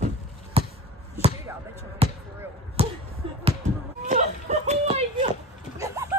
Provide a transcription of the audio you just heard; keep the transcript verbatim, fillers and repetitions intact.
Shoot, I bet you for real. Oh my god.